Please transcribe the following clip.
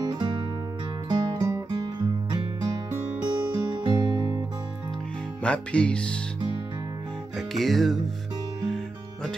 My peace I give unto